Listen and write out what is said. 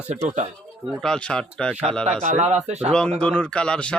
আছে total. Total 60টা colour আছে। Colour আছে। রংধনুর কালার।